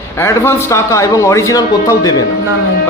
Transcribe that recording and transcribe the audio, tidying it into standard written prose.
Advance টাকা এবং original কোথাও দেবে না। না না।